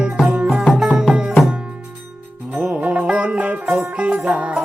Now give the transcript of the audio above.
ঝিঙারে Mann Fakira.